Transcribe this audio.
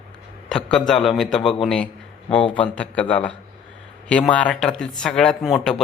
थक्कच झालो मी तर बघून, भाऊ पण थक्क झाला. हे महाराष्ट्रातील सगळ्यात मोठं.